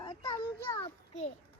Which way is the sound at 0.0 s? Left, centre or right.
Centre.